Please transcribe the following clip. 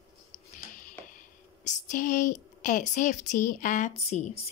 Stay safety at sea.